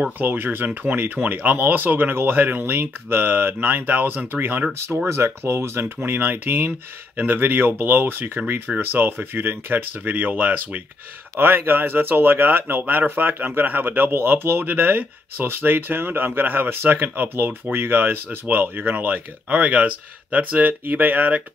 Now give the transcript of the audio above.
Closures in 2020. I'm also going to go ahead and link the 9,300 stores that closed in 2019 in the video below so you can read for yourself if you didn't catch the video last week. All right, guys, that's all I got. No, matter of fact, I'm going to have a double upload today, so stay tuned. I'm going to have a second upload for you guys as well. You're going to like it. All right, guys, that's it. eBay Addict.